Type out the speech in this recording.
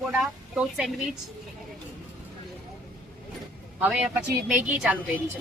Pakoda, toast sandwich, હવે પછી Maggi ચાલુ કરી છે.